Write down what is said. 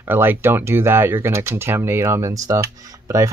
are like, don't do that, you're gonna contaminate them and stuff. But I've